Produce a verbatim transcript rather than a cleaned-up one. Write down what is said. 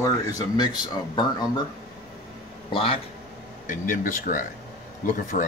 Color is a mix of burnt umber, black, and Nimbus gray. Looking for a